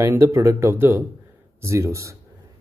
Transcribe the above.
Find the product of the zeros.